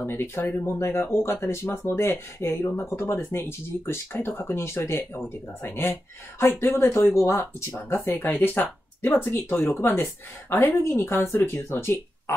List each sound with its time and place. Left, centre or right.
0.0 s speech: left
8.2 s speech: left